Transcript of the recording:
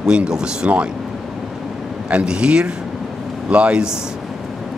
Wing of sphenoid. And here lies